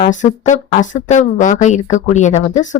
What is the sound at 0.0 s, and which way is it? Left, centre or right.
A woman's voice, left.